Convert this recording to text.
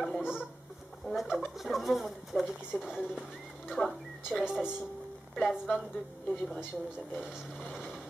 Glace. On attend. Le monde. La vie qui s'écroule. Toi, tu restes assis. Place 22. Les vibrations nous apaisent.